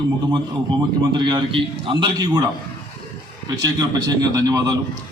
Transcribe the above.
ఉప ముఖ్యమంత్రి గారికి అందరికీ కూడా ప్రత్యేకంగా ధన్యవాదాలు.